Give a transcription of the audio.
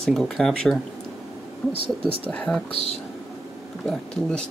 Single capture. We'll set this to hex. Go back to list.